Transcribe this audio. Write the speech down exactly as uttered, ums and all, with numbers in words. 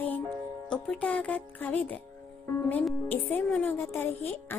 උපුටාගත් කවිද මෙම ඉසෙ මොනොගතරෙහි.